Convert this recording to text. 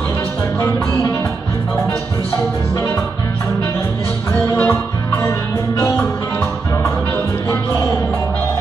Quiero estar contigo, aún no estoy seguro. Si olvidarte es bueno, pero nunca duro. Cuánto yo te quiero.